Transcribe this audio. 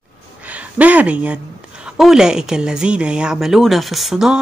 مهنيا، أولئك الذين يعملون في الصناعة.